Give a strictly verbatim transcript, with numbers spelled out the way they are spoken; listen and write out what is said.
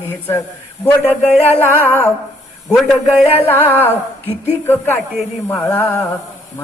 हेच गोड गळ्याला, गोड गळ्याला किती क काटेरी माळा.